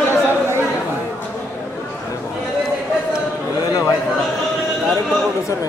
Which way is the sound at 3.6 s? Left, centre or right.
Left.